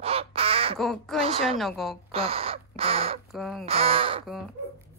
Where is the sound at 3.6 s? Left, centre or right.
Centre.